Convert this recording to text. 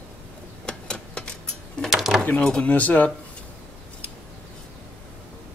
You can open this up.